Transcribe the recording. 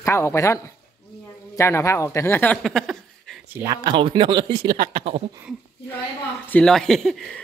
พาออกไปท่อน เจ้าน่ะพาออกแต่เฮือนท่อน สิลักเอาพี่น้องเอ้ย สิลักเอา สิลอยบ่ สิลอย